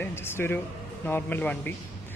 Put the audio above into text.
Just ഒരു normal വണ്ടി.